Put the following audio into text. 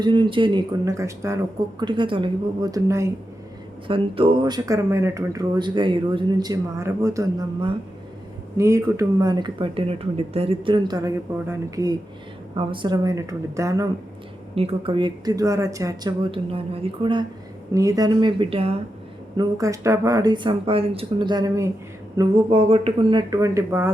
నుంచే నీకున్న కష్టాలు ఒక్కొక్కటిగా తొలగిపోబోతున్నాయి. సంతోషకరమైనటువంటి రోజుగా ఈ రోజు నుంచే మారబోతోందమ్మా. నీ కుటుంబానికి పట్టినటువంటి దరిద్రం తొలగిపోవడానికి అవసరమైనటువంటి ధనం నీకు ఒక వ్యక్తి ద్వారా చేర్చబోతున్నాను. అది కూడా నీ ధనమే బిడ్డ. నువ్వు కష్టపడి సంపాదించుకున్న ధనమే. నువ్వు పోగొట్టుకున్నటువంటి బాధ.